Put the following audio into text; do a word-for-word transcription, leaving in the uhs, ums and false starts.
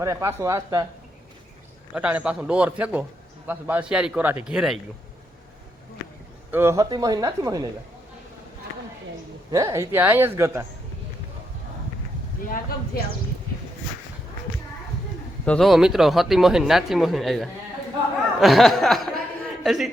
અરે પાછું આસ્તા અટાણે પાછું ડોર ફેંકો, પાછું બાર શિયારી કોરાથી ઘેરાઈ ગયું. તો હતી મહિન નાથી મહિન આવ્યા હે, એ ત્યાં અહીંયા જ ગતા. તો જો મિત્રો, હતી મહિન નાથી મહિન આવ્યા.